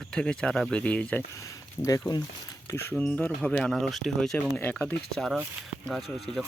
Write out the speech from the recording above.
থেকে চারা বেরিয়ে যায়। দেখুন কি সুন্দরভাবে আনারসটি হয়েছে এবং একাধিক চারা গাছ হয়েছে। যখন।